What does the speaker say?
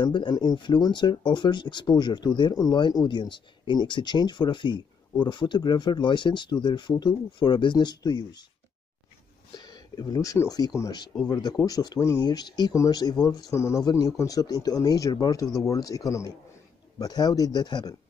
An influencer offers exposure to their online audience in exchange for a fee, or a photographer licensed to their photo for a business to use. Evolution of e-commerce. Over the course of 20 years, e-commerce evolved from a novel new concept into a major part of the world's economy. But how did that happen?